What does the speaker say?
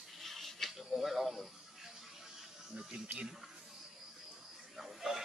ទៅមកឲ្យល្អមើលនៅគៀនគៀនដាក់តង់។